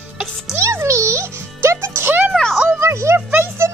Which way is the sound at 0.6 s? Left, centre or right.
Right.